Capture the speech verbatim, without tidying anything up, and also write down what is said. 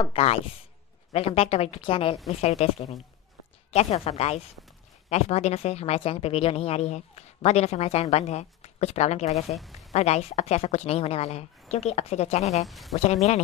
Guys, welcome back to our YouTube channel Mister Ritesh Gaming. कैसे हो सब guys? Guys बहुत दिनों से हमारे चैनल पे वीडियो नहीं आ रही है, बहुत दिनों से हमारा चैनल बंद है कुछ प्रॉब्लम की वजह से। और गाइस अब से ऐसा कुछ नहीं होने वाला है, क्योंकि अब से जो चैनल है वो चैनल मेरा नहीं।